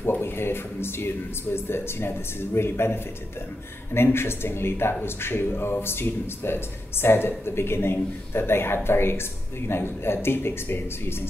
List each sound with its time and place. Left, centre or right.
0.2 s speech: left